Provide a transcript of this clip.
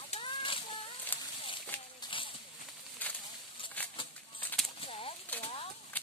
Rẻ.